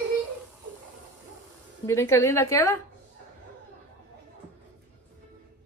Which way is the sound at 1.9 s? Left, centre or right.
Centre.